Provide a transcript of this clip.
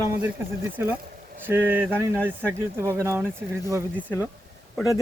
আমাদের কাছে দিছিল, সে জানি না ইচ্ছাকৃতভাবে না অনিচ্ছাকৃতভাবে দিছিল। ওটা।